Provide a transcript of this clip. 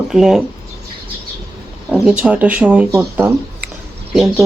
উঠলে আগে 6টার সময় করতাম, কিন্তু।